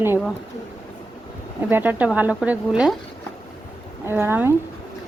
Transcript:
নেব। এই ব্যাটারটা ভালো করে গুলে এবার আমি।